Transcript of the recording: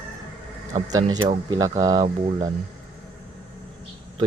Abtan na siya og pila ka bulan.